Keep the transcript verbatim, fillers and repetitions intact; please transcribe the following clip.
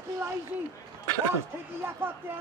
Be lazy. Guys, keep the yak up down.